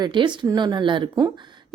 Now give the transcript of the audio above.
Taste இன்னும் நல்லாயிருக்கும்.